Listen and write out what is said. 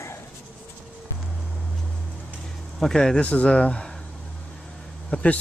Okay, this is a piston.